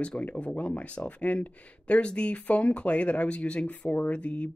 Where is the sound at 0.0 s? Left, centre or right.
Left.